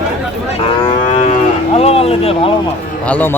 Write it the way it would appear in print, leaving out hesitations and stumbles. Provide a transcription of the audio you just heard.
ভালো মাল, ভালো মাল। ভালো।